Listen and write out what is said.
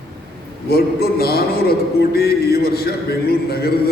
ಒಟ್ಟು 410 ಕೋಟಿ ಈ ವರ್ಷ ಬೆಂಗಳೂರು ನಗರದ.